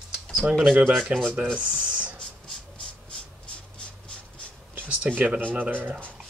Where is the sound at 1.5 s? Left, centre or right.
Right.